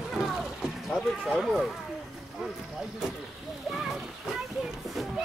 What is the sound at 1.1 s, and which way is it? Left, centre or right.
Speech, centre.